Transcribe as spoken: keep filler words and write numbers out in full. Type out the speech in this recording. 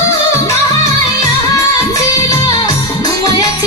ঘুমাইয়াছিল, ঘুমাইয়াছিল।